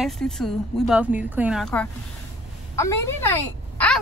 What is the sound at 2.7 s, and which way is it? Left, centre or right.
Speech, centre.